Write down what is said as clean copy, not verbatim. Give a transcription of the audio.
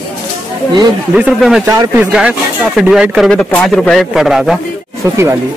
ये 20 रुपये में 4 पीस गाइस, आप डिवाइड करोगे तो 5 रुपये एक पड़ रहा था सूखी वाली।